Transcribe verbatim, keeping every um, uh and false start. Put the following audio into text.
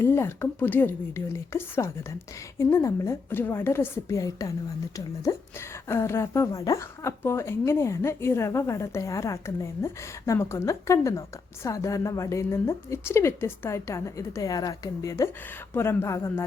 എല്ലാവർക്കും പുതിയൊരു വീഡിയോയിലേക്ക് സ്വാഗതം. ഇന്ന് നമ്മൾ ഒരു വട റെസിപ്പി ആയിട്ടാണ് വന്നിട്ടുള്ളത്, റവ വട. അപ്പോൾ എങ്ങനെയാണ് ഈ റവ വട തയ്യാറാക്കുന്നതെന്ന് നമുക്കൊന്ന് കണ്ടു നോക്കാം. സാധാരണ വടയിൽ നിന്ന് ഇച്ചിരി വ്യത്യസ്തമായിട്ടാണ് ഇത് തയ്യാറാക്കേണ്ടത്. പുറം ഭാഗം.